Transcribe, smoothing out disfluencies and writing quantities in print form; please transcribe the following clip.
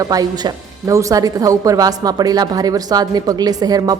અપાયું છે. નવસારી તથા ઉપરવાસમાં પડેલા ભારે વરસાદને પગલે શહેરમાં.